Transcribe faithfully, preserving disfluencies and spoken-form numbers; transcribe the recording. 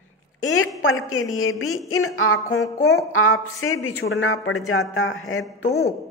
एक पल के लिए भी इन आँखों को आपसे बिछुड़ना पड़ जाता है तो।